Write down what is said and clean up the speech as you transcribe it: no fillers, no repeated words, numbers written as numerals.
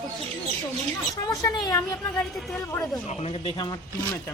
করছে, প্লিজ চলুন না। সমস্যা নেই, আমি আপনার গাড়িতে তেল ভরে দেবো। আপনাকে দেখে আমার কি মনে হচ্ছে?